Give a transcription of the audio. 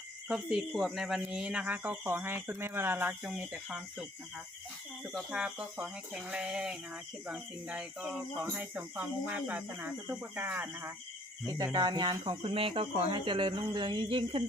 ครบ4 ขวบในวันนี้นะคะ ก็ขอให้คุณแม่วราลักษณ์จงมีแต่ความสุขนะคะ สุขภาพก็ขอให้แข็งแรงนะคะ คิดหวังสิ่งใดก็ขอให้สมความมุ่งมั่นปรารถนาทุกๆประการนะคะ กิจการงานของคุณแม่ก็ขอให้เจริญรุ่งเรืองยิ่งๆขึ้น